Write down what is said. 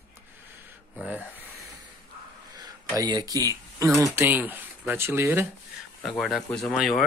Né? Aí aqui não tem prateleira para guardar coisa maior.